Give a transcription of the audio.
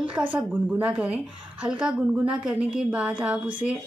हल्का सा गुनगुना करें। हल्का गुनगुना करने के बाद आप उसे